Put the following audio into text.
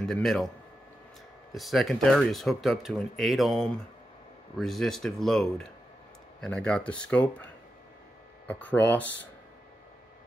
In the middle. The secondary is hooked up to an 8 ohm resistive load, and I got the scope across.